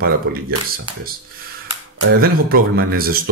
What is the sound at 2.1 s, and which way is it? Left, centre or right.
Speech, right.